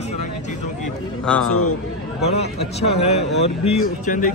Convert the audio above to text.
इस तरह की चीज़ों की। हाँ। तो बड़ा अच्छा है। और भी चंद एक।